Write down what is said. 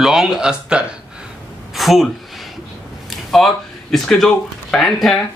Long अस्तर full. और इसके जो पैंट हैं।